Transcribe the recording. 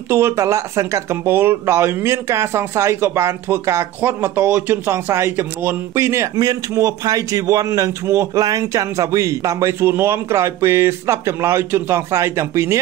ទួលតាឡាក់សង្កាត់កំបូលដោយមានការសង្ស័យក៏បានធ្វើការឃាត់ម៉ូតូជនសង្ស័យចំនួន2នាក់មានឈ្មោះផៃជីវ័ននិងឈ្មោះឡាងច័ន្ទសាវីដើម្បីសួរនាំក្រោយពេលស្ដាប់ចម្លើយជនសង្ស័យទាំងពីរនាក់។